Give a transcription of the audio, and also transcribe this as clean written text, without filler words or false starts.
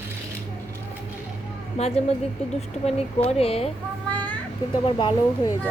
মাঝে মধ্যে একটু দুষ্টুপানি করে, কিন্তু আবার ভালোও হয়ে যায়।